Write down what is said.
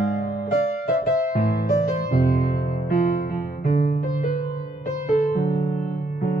(no speech)